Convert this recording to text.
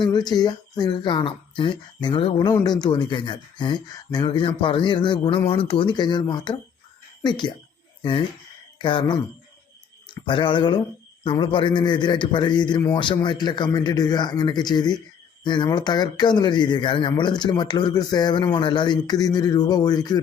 നിങ്ങൾ ചെയ്യുക, നിങ്ങൾക്ക് കാണാം. നിങ്ങൾക്ക് ഗുണമുണ്ടെന്ന് തോന്നിക്കഴിഞ്ഞാൽ, നിങ്ങൾക്ക് ഞാൻ പറഞ്ഞു തരുന്നത് ഗുണമാണെന്ന് തോന്നിക്കഴിഞ്ഞാൽ മാത്രം നിൽക്കുക. കാരണം പല ആളുകളും നമ്മൾ പറയുന്നതിനെതിരായിട്ട് പല രീതിയിൽ മോശമായിട്ടുള്ള കമന്റ് ഇടുക, അങ്ങനെയൊക്കെ ചെയ്ത് നമ്മളെ തകർക്കുക എന്നുള്ള രീതിയിൽ. കാരണം നമ്മളെന്ന് വെച്ചാൽ മറ്റുള്ളവർക്കൊരു സേവനമാണ്, അല്ലാതെ എനിക്ക് ഇതിൽ നിന്നൊരു രൂപ പോലും എനിക്ക്.